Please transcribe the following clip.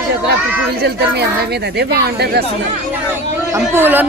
అప్పుడు పువ్వులు చల్లుతారు మీ అమ్మాయి మీద, అదే బాగుంటది అసలు. పువ్వులు.